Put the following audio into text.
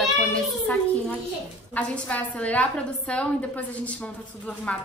Vai pôr nesse saquinho aqui. A gente vai acelerar a produção e depois a gente monta tudo arrumado.